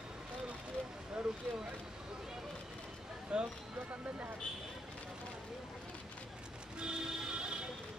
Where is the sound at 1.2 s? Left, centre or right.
Centre.